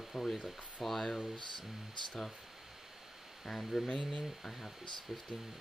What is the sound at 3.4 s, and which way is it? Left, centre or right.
Speech, centre.